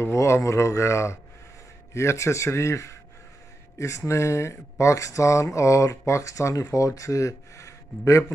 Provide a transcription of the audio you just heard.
वो अमर हो गया। ये अरशद शरीफ, इसने पाकिस्तान और पाकिस्तानी फ़ौज से।